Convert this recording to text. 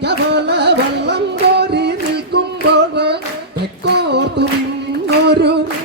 കവല വെള്ളം കോരി നിൽക്കുമ്പോൾ തെക്കോർത്തു നിന്നൊരു.